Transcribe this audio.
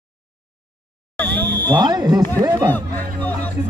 Vai, receba.